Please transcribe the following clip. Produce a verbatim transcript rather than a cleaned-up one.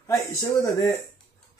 はい、そういうことで、